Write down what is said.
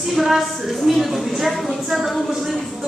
Сім раз зміни до бюджету, це дало можливість.